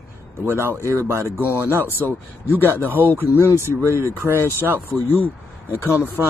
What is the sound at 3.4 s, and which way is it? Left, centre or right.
Speech, left.